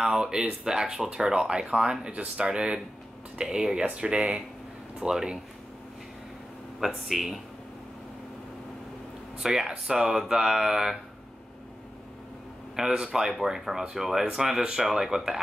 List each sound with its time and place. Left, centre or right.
0.0 s speech: centre
3.8 s speech: right
6.8 s speech: centre
9.4 s speech: centre
12.7 s speech: centre